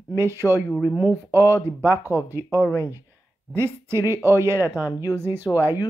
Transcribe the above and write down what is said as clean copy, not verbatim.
Make sure you remove all the back of the orange. This three oil that I'm using, so I use.